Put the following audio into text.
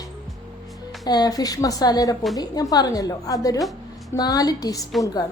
Fish മസാലയുടെ പൊടി ഞാൻ പറഞ്ഞല്ലോ, അതൊരു 4 ടീസ്പൂൺ കാണും.